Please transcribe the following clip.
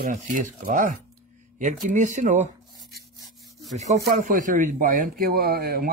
Francisco lá, ele que me ensinou. Por isso que eu falo que foi serviço de baiano, porque é uma.